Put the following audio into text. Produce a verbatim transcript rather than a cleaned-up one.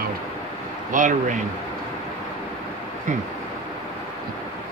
A lot of rain. Hmm.